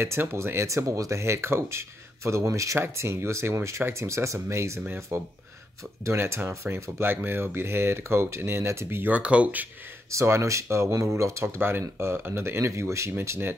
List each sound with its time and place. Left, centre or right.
0.0 s speech: right
9.1 s speech: centre
10.1 s speech: right